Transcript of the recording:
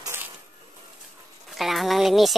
Kailangan lang linisin.